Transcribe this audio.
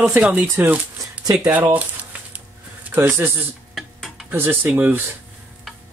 Don't think I'll need to take that off because this thing moves.